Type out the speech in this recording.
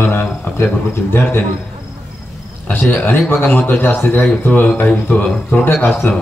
आपल्या गुरुकुलच्या विद्यार्थ्यांनी असे अनेक प्रकार महत्त्वाचे असते, काही त्रोटक असणं.